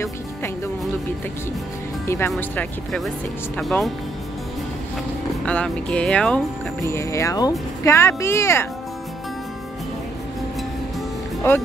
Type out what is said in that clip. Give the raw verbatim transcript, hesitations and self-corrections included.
O que que tem do Mundo Bita aqui. E vai mostrar aqui pra vocês, tá bom? Olha lá o Miguel, Gabriel. Gabi! Ô,